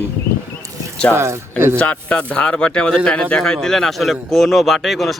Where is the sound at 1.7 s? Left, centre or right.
Centre.